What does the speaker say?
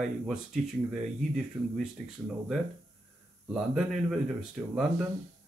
I was teaching the Yiddish linguistics and all that. London, University of London.